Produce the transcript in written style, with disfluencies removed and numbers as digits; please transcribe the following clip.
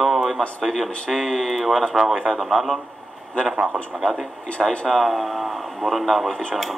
Είμαστε στο ίδιο νησί, ο ένας πρέπει να βοηθάει τον άλλον. Δεν έχουμε να χωρίσουμε κάτι. Ίσα ίσα μπορεί να βοηθήσει ο ένας τον